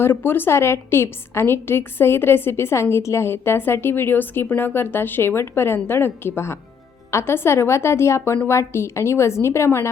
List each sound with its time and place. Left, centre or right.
0.0 s a woman's voice: left